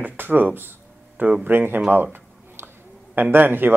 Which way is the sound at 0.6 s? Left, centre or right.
Right.